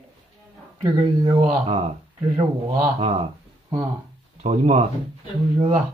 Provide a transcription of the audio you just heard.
这个有啊，这是我啊。啊，瞅见吗？瞅见了。